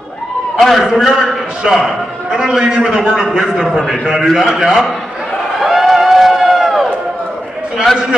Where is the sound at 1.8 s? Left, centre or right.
Centre.